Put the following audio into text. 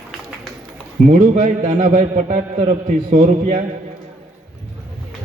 મુળુભાઈ દાનાભાઈ પટાટ તરફથી 100 રૂપિયા.